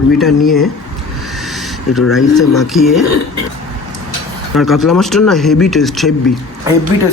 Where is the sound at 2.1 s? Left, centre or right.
Centre.